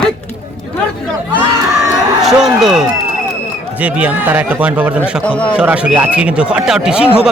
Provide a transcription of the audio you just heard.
সুন্দর জেবিএম তারা একটা পয়েন্ট পাওয়ার জন্য সক্ষম। সরাসরি আজকে কিন্তু হটাহটি সিংহ।